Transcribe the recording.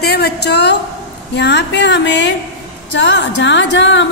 बच्चों, यहाँ पे हमें जहाँ जहाँ।